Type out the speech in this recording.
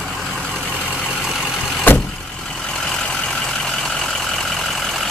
(no speech)